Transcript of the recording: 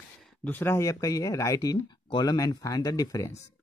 दूसरा है आपका ये write in column and find the difference.